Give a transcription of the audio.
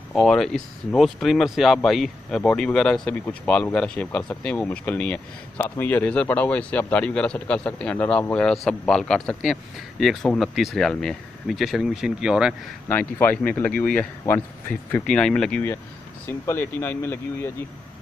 और इस knows trimmer से आप भाई बॉडी वगैरह से भी कुछ बाल वगैरह शेव कर सकते हैं, वो मुश्किल नहीं है। साथ में ये रेज़र पड़ा हुआ है, इससे आप दाढ़ी वगैरह सेट कर सकते हैं, अंडर आर्म वगैरह सब बाल काट सकते हैं। ये 129 रियाल में है। नीचे शेविंग मशीन की और है, 95 में एक लगी हुई है, 159 में लगी हुई है, सिंपल 89 में लगी हुई है जी।